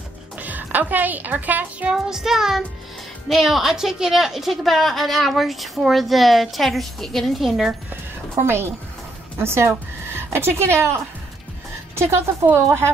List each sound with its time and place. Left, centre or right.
0.4 s speech: right
1.9 s child singing: centre
3.3 s a woman's voice: centre
7.9 s music: right
9.4 s speech: right
12.5 s a woman's voice: right